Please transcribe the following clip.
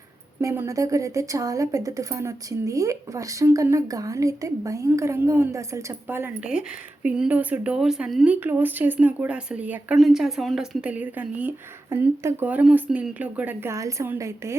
మేమున్న దగ్గర అయితే చాలా పెద్ద తుఫాన్ వచ్చింది. వర్షం కన్నా గాలి అయితే భయంకరంగా ఉంది అసలు చెప్పాలంటే. విండోస్, డోర్స్ అన్నీ క్లోజ్ చేసినా కూడా అసలు ఎక్కడి నుంచి ఆ సౌండ్ వస్తుందో తెలియదు కానీ అంత ఘోరం వస్తుంది ఇంట్లో కూడా గాలి సౌండ్ అయితే.